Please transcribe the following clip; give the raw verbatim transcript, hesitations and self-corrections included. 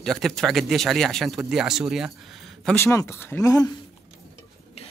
بدك تدفع قديش عليها عشان توديها على سوريا، فمش منطق. المهم.